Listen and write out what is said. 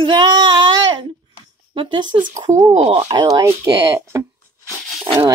That. But this is cool. I like it. I